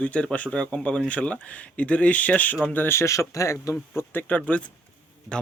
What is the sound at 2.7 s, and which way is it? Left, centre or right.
Speech, left.